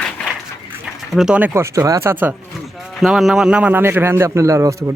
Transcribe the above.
আপনার তো অনেক কষ্ট হয়। আচ্ছা আচ্ছা, নামান নামান নামান, আমি একটা ভ্যান দিয়ে আপনার ব্যবস্থা করছি।